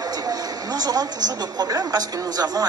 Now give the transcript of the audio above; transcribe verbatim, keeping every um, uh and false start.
Nous aurons toujours des problèmes parce que nous avons.